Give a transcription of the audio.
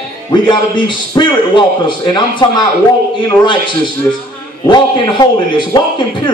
We got to be spirit walkers. And I'm talking about walk in righteousness, walk in holiness, walk in purity.